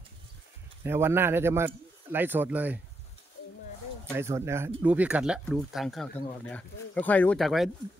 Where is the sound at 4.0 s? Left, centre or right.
Centre.